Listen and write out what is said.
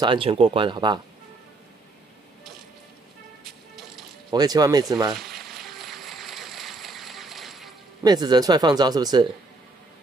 安全过关了，好不好？我可以切换妹子吗？妹子人出来放招是不是？